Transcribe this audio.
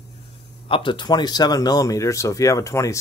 Up to 27 millimeters, so if you have a